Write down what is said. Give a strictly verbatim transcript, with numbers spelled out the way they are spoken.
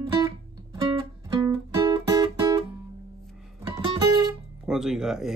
この次が、え